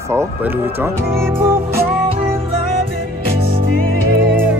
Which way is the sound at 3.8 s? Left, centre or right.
Right.